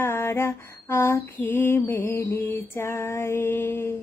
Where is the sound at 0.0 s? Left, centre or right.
Left.